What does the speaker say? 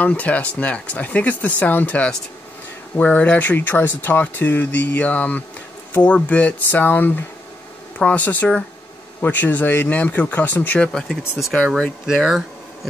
Sound test next. I think it's the sound test where it actually tries to talk to the 4-bit sound processor, which is a Namco custom chip. I think it's this guy right there.